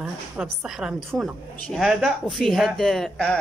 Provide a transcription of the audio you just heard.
راه بصح راه مدفونة. هذا وفيه هاد.